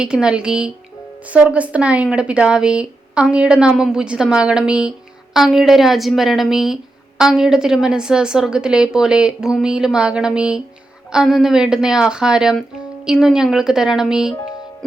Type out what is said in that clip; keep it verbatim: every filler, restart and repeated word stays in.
നൽകി. സ്വർഗസ്ഥനായ ഞങ്ങളുടെ പിതാവേ, അങ്ങയുടെ നാമം പൂജിതമാകണമേ. അങ്ങയുടെ രാജ്യം വരണമേ. അങ്ങയുടെ തിരുമനസ് സ്വർഗത്തിലെ പോലെ ഭൂമിയിലുമാകണമേ. അന്നു വേണ്ടുന്ന ആഹാരം ഇന്നും ഞങ്ങൾക്ക് തരണമേ.